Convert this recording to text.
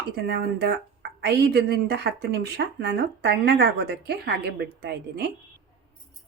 ಇದನ್ನು ಒಂದು 5ರಿಂದ 10 ನಿಮಿಷ ನಾನು ತಣ್ಣಗಾಗೋದಕ್ಕೆ ಹಾಗೆ ಬಿಡ್ತಾ ಇದ್ದೀನಿ.